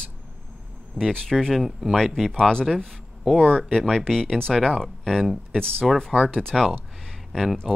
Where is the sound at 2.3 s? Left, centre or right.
Centre.